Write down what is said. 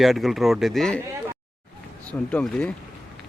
అడుగుల రోడ్డు ఇది. సొంతం ఇది.